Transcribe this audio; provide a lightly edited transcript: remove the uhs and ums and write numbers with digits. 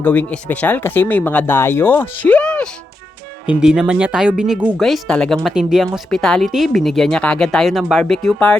Gawing espesyal kasi may mga dayo. Sheesh! Hindi naman niya tayo binigo, guys. Talagang matindi ang hospitality. Binigyan niya kagad tayo ng barbecue party.